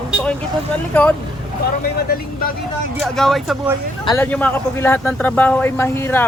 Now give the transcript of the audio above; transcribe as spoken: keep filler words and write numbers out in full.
Suntukin kita sa likod. Parang may madaling bagay na gaway sa buhay. Eh, no? Alam niyo mga kapogi, lahat ng trabaho ay mahirap.